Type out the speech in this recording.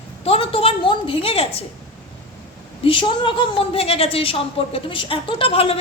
তখন তোমার মন ভেঙে গেছে, ভীষণ রকম মন ভেঙে গেছে এই সম্পর্কে। তুমি এতটা ভালোবেসে।